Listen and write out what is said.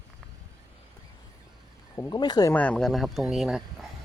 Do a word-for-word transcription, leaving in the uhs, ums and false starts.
ผมก็ไม่เคยมาเหมือนกันนะครับ ตรงนี้นะ